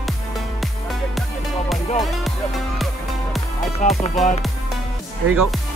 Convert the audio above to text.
Go, buddy, go. Nice hustle, bud. There you go.